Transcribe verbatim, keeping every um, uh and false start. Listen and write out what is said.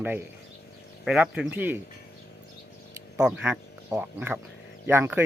ได้ ไปรับถึงที่ ต้องหักออกนะครับอย่างเคย